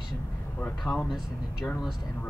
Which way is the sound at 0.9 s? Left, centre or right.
Left.